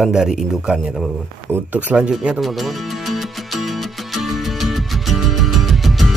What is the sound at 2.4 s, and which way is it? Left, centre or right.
Music, centre.